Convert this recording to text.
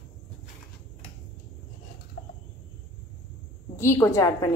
Key கொஞ்சம் add பண்ணி.